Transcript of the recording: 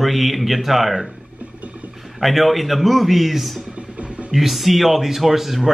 Overheat and get tired. I know in the movies, you see all these horses